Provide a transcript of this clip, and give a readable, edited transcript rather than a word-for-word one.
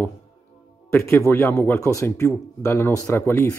Perché vogliamo qualcosa in più dalla nostra qualifica.